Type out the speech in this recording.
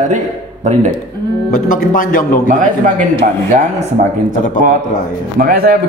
Dari terindeks. Berarti makin panjang dong. Makanya semakin panjang semakin cepat. Putra, ya. Makanya saya